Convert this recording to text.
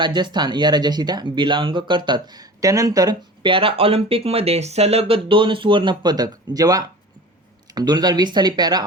राजस्थान या राज्याशी त्या बिलॉंग करतात. त्यानंतर पॅरा ऑलिम्पिकमध्ये सलग दोन सुवर्णपदक. जेव्हा 2020 साली पॅरा